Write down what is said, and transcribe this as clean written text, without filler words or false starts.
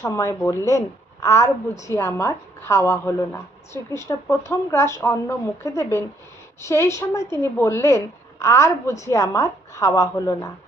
সময় বললেন, আর বুঝি আমার খাওয়া হলো না। শ্রীকৃষ্ণ প্রথম গ্রাস অন্ন মুখে দেবেন, সেই সময় তিনি বললেন, আর বুঝি আমার খাওয়া হলো না।